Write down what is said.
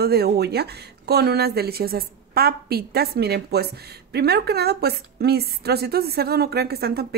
De olla con unas deliciosas papitas. Miren, pues, primero que nada, pues mis trocitos de cerdo no crean que están tan